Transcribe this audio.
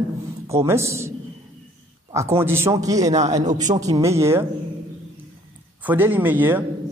Promes, a kondision ki ena enn opsion ki meyer, fode li meyer.